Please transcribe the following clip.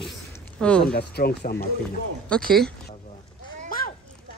Oh. The strong Makena. Okay.